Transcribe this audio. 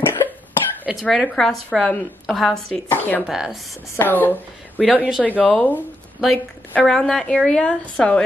It's right across from Ohio State's campus. So we don't usually go like around that area. So